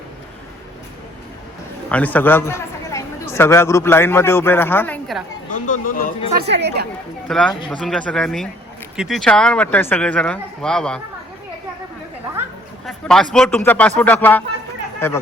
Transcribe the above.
आणि सगळा सगळा ग्रुप लाईन मध्ये उभे राहा. लाईन करा. सर, सर, ये द्या. चला, बसून घ्या सगळ्यांनी. किती छान वाटतंय सगळेजण. वा वा. पासपोर्ट, तुमचा पासपोर्ट दाखवा. हे बघा.